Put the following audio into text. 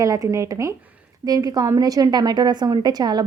ఇలా తినేయటమే. దీనికి combination tomato రసం ఉంటే చాలా.